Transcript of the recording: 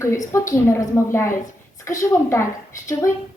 Спокійно розмовляють. Скажу вам так, що ви.